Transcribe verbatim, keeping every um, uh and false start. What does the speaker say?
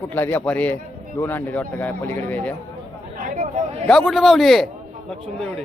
कुठला व्यापारी आहे? दोन अंडे वाटतं काय पलीकडे वेद्या. गाव कुठलं माऊली? लक्ष्मण.